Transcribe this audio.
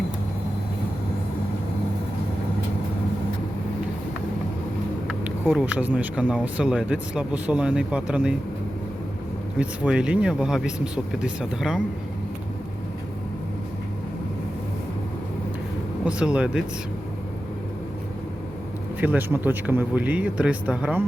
Хороша знижка на оселедець слабосолений патраний. Від своєї лінії, вага 850 грам. Оселедець. Філе шматочками в олії 300 грам.